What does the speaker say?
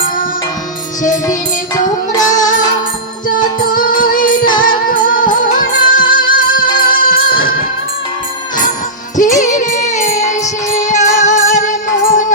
সেদিন তোমরা যতই ডাকো না, ফিরে এসে আর।